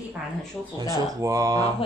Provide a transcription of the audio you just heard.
地板很舒服的，很舒服哦。然后。